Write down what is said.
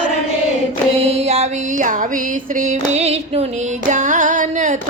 છે. આવી આવી શ્રી વિષ્ણુની જાન.